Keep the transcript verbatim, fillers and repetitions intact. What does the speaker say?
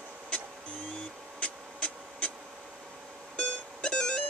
(no speech)